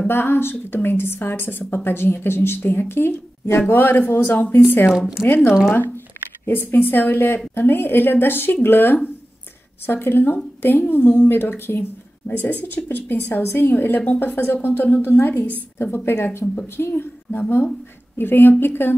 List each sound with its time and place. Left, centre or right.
0.1 s speech: left
4.9 s speech: centre
6.4 s speech: left
12.3 s a woman's voice: left